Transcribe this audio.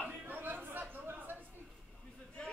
Don't let him set. Don't let him set his feet.